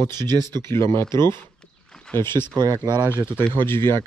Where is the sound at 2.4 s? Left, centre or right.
Right.